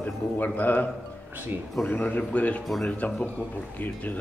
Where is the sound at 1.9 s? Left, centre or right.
Left.